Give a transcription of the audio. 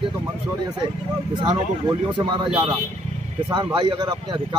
तो मंदसौर जैसे किसानों को गोलियों से मारा जा रहा है। किसान भाई अगर अपने अधिकार।